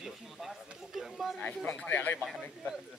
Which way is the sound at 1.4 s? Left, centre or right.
Left.